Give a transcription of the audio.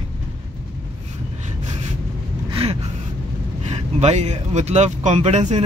भाई, मतलब कॉन्फिडेंस ही।